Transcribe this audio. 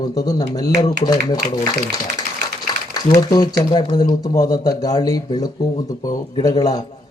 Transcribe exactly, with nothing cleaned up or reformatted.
ನಮ್ಮೆಲ್ಲರೂ ಕೂಡ ಹೆಮ್ಮೆ ಪಡುವಂಥ ವಿಚಾರ. ಇವತ್ತು ಚನ್ನರಾಯಪಟ್ಟಣದಲ್ಲಿ ಉತ್ತಮವಾದಂಥ ಗಾಳಿ, ಬೆಳಕು, ಒಂದು ಪ- ಗಿಡಗಳ.